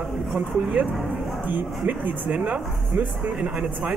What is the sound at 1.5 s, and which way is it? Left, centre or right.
Speech, right.